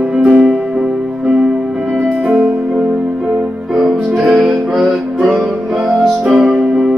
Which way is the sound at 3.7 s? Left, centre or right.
Centre.